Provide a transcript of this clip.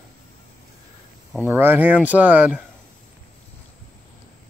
On the right hand side.